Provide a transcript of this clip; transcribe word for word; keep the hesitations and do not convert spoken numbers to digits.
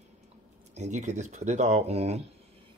And you can just put it all on.